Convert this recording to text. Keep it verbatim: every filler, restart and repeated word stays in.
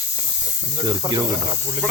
തെറുക്കി നോക്കട്ടോ.